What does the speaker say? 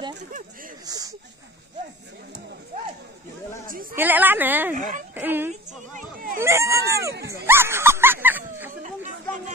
Ïaleh la ne.